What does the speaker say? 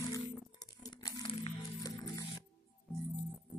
(no speech)